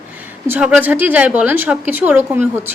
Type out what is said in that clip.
ঝগড়াঝাটি যাই বলেন সবকিছু ওরকমই হচ্ছিল।